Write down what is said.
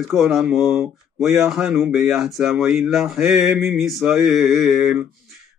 כל עמו, ויחנו ביחצה וילחם עם ישראל.